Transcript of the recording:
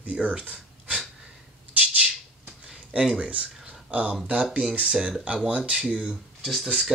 The earth. Anyways, that being said, I want to just discuss.